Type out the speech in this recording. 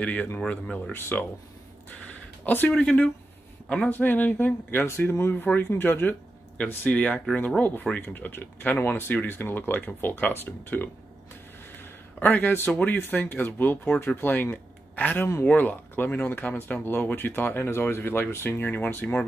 Idiot and we're the Millers, so I'll see what he can do. I'm not saying anything. I gotta see the movie before you can judge it. Gotta see the actor in the role before you can judge it. Kind of want to see what he's gonna look like in full costume, too. Alright, guys, so what do you think as Will Portr playing Adam Warlock? Let me know in the comments down below what you thought, and as always, if you like what you've seen here and you want to see more,